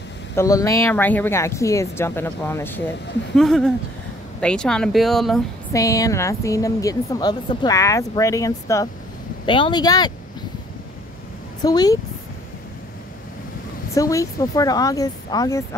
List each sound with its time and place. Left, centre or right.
0.4 s a woman's voice: centre
5.7 s a woman's voice: centre
11.6 s a woman's voice: centre
13.9 s a woman's voice: centre